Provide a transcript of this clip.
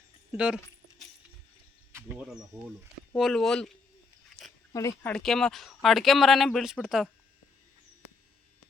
Door. ಡೋರಲ್ಲ, ಹೋಲು. ಹೋಲು ಹೋಲು. ನೋಡಿ, ಅಡಿಕೆ ಮರನೇ ಬೀಳಿಸ್ಬಿಡ್ತಾವೆ.